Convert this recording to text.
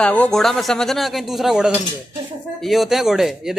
वो घोड़ा मत समझना, कहीं दूसरा घोड़ा समझे। ये होते हैं घोड़े। ये।